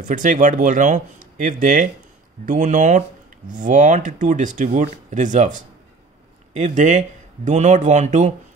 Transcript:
फिर से एक वर्ड बोल रहा हूँ, if they do not want to distribute reserves, if they do not want to।